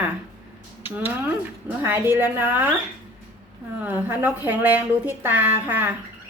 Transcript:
หนูหายดีแล้วเนาะ ถ้านกแข็งแรงดูที่ตาค่ะ